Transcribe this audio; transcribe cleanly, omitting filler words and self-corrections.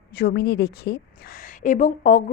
জমিনে রেখে এবং।